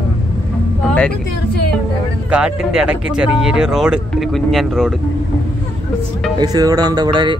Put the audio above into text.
ഉണ്ടായിരിക്കും. കാട്ടിന്റെ ഇടയ്ക്ക് ചെറിയൊരു റോഡ്, ഒരു കുഞ്ഞൻ റോഡ്. ഇവിടെ ഉണ്ട്. ഇവിടെ ഒരു